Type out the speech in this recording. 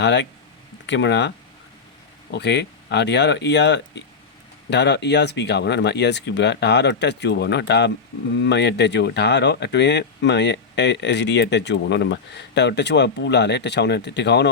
ဒါလည်းကင်မရာ။ Okay အာဒီကတော့ ear ဒါတော့ ear speaker ပေါ့နော်ဒီမှာ ear speaker ဒါကတော့ တက်ကြိုးပေါ့နော်ဒါမှန်ရဲ့တက်ကြိုးဒါကတော့အတွင်းမှန်ရဲ့ LCD ရဲ့တက်ကြိုးပေါ့နော်ဒီမှာတချို့ကပူလာလဲတစ်ချောင်းနဲ့ဒီကောင်တော့။